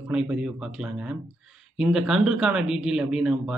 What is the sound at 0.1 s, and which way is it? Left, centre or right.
A man's voice, centre.